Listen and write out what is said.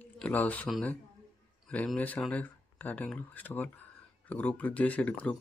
ఇలా వస్తుంది. మీరు ఏం చేస్తారంటే స్టార్టింగ్లో first of all group click చేసి గ్రూప్.